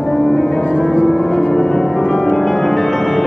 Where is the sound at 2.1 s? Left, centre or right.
Left.